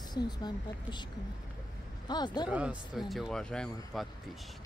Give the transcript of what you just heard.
С моими подписчиками. А, здорово. Здравствуйте, уважаемые подписчики.